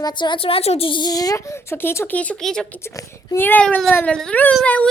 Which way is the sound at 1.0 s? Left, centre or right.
Left.